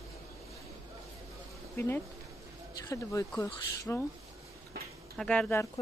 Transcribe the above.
Бинед, чӣ хел двойкои хушрӯ. Агар дар.